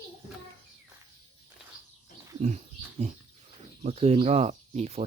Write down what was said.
นี่ เมื่อคืนก็มีฝน